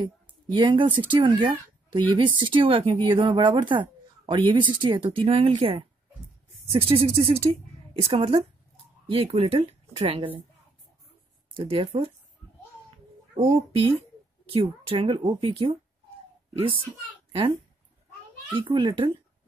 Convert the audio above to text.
ये एंगल 60 बन गया तो ये भी 60 होगा क्योंकि ये दोनों बराबर था और ये भी 60 है, तो तीनों एंगल क्या है 60 60 60। इसका मतलब ये इक्विलेटरल ट्रायंगल है। तो therefore OPQ, triangle OPQ is an equilateral।